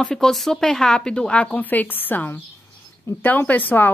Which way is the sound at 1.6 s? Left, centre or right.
Left.